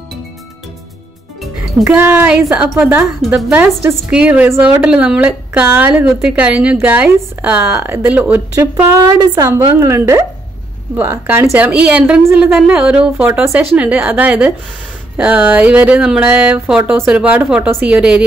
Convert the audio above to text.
Guys, അപ്പോൾ ദാ the best ski റിസോർട്ടിൽ നമ്മൾ കാല് കുത്തി കഴിഞ്ഞു ഗായ്സ്. ഇതിൽ ഒരുപാട് സംഭവങ്ങളുണ്ട്, കാണിച്ചു തരാം. ഈ എൻട്രൻസിൽ തന്നെ ഒരു ഫോട്ടോ സെഷൻ ഉണ്ട്. അതായത് ഇവർ നമ്മുടെ ഫോട്ടോസ്, ഒരുപാട് ഫോട്ടോസ് ഈ ഒരു ഏരിയ.